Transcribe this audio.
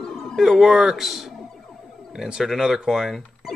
It works! And insert another coin.